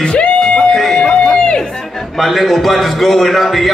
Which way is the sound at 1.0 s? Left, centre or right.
Left.